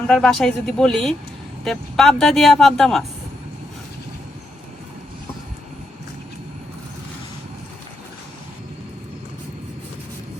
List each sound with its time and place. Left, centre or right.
0.1 s speech: centre